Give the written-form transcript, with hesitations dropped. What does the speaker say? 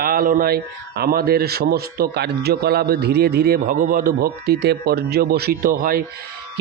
চালনায় আমাদের সমস্ত কার্যকলাপ ধীরে ধীরে ভগবত ভক্তিতে পর্যবসিত হয়।